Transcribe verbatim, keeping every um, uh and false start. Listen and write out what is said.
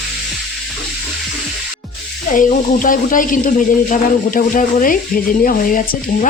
এইরকম গোটায় গোটায় কিন্তু ভেজে নিতে হবে। আমি গোটা গোটা করেই ভেজে নেওয়া হয়ে গেছে। তোমরা।